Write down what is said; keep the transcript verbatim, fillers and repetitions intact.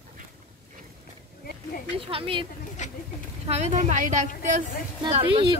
স্বামী স্বামী তোমার বাড়ি ডাকতে। না তুই।